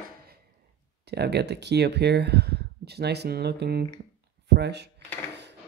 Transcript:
I've got the key up here, which is nice and looking fresh.